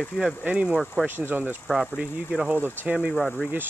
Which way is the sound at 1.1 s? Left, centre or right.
Right.